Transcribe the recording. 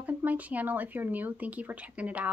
Welcome to my channel. If you're new, thank you for checking it out.